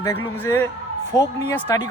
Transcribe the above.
দেখলুম যে ফোক নিয়ে স্টাডি।